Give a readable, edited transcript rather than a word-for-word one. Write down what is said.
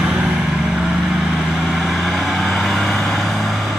(no speech)